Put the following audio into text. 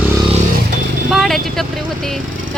भाड्याची टपरी होती.